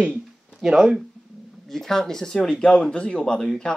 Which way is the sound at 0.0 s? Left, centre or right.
Right.